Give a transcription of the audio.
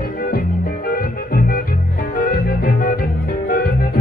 (no speech)